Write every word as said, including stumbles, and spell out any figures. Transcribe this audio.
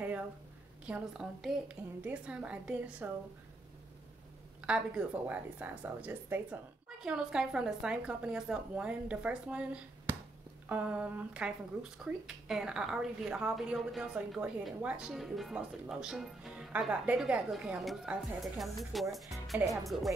Have candles on deck, and this time I didn't, so I'll be good for a while this time, so just stay tuned. My candles came from the same company except one. The first one um came from Goose Creek, and I already did a haul video with them, so you can go ahead and watch it. It was mostly lotions. I got, they do got good candles. I've had their candles before, and they have a good wax.